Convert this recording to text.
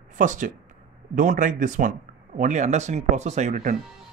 First, don't write this one. Only understanding process I have written.